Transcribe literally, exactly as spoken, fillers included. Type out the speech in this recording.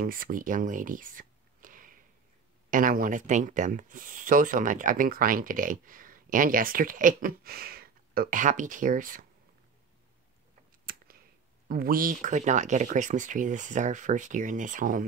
Sweet young ladies. And I want to thank them so, so much. I've been crying today and yesterday. Happy tears. We could not get a Christmas tree. This is our first year in this home.